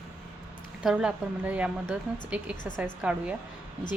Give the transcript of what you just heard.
ठरवलं आपण, म्हणलं यामधूनच एक एक्सरसाइज काढूया जी.